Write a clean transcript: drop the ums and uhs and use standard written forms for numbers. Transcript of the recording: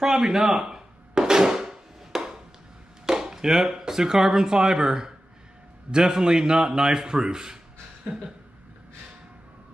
Probably not. Yep, so carbon fiber, definitely not knife proof.